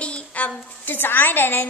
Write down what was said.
Designed and then.